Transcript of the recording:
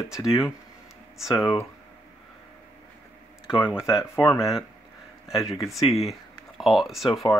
To do. So going with that format, as you can see, all so far.